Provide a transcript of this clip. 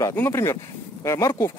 Ну, например, морковку.